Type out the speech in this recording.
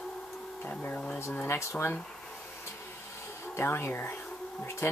That barrel is, and the next one down here. There's 10